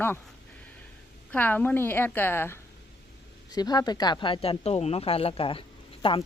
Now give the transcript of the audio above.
เนาะ ค่ะ มื้อนี้แอดก็ สิพาไปกราบพระอาจารย์โต้งเนาะค่ะ แล้วก็ตาม